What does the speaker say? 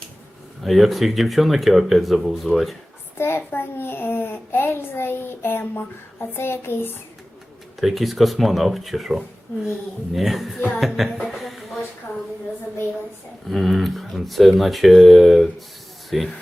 А як всіх дівчонок я опять забув звати? Стефані, Ельза і Емма. А це якийсь. Та якийсь космонавт чи що? Ні. Ні. Ідеально, така ложка не розбилася. Це наче ці.